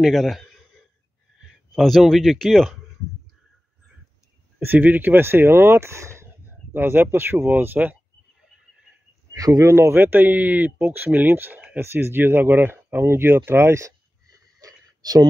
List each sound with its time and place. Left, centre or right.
0.0 s speech: centre
1.8 s speech: centre
4.6 s speech: right
9.3 s speech: right
14.6 s a sound: right